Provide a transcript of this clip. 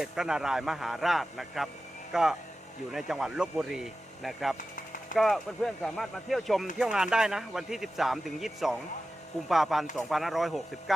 พระนารายณ์มหาราชนะครับ ก็อยู่ในจังหวัดลพบุรีนะครับ ก็เพื่อนๆสามารถมาเที่ยวชมเที่ยวงานได้นะ วันที่ 13 ถึง 22 กุมภาพันธ์ 2569